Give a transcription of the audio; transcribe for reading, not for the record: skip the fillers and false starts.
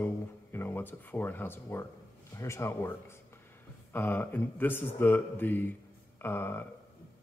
You know, what's it for and how's it work? So here's how it works. And this is the